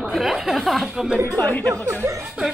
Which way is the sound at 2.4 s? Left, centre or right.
Right.